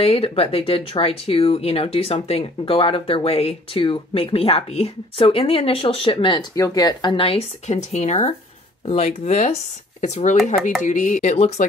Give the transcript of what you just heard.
But they did try to, you know, do something, go out of their way to make me happy. So in the initial shipment, you'll get a nice container like this. It's really heavy duty. It looks like